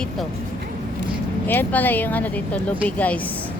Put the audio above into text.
Dito. Ayan pala yung ano dito, lubi, guys.